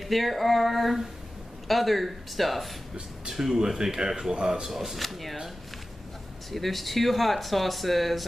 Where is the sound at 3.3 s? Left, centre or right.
Centre.